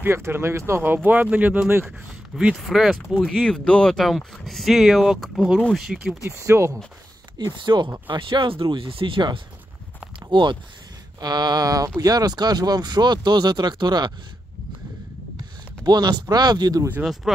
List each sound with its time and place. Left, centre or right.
0.0 s speech: right
1.9 s speech: centre
3.4 s speech: centre
6.3 s speech: right
7.3 s speech: right
8.1 s speech: right
11.1 s speech: right
15.8 s speech: right
17.0 s speech: centre